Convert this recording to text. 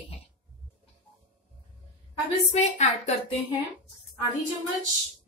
हैं। अब इसमें ऐड करते हैं आधी चम्मच।